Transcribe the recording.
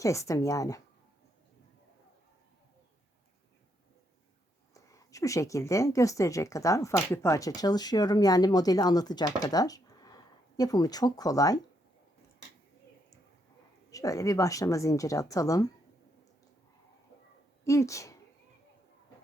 Kestim yani. Şu şekilde gösterecek kadar ufak bir parça çalışıyorum. Yani modeli anlatacak kadar. Yapımı çok kolay. Şöyle bir başlama zinciri atalım. İlk